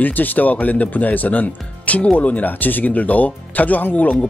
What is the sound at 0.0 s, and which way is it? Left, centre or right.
Speech, left.